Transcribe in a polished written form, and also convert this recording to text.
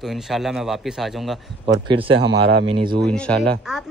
तो इंशाल्लाह मैं वापस आ जाऊंगा और फिर से हमारा मिनी ज़ू इंशाल्लाह।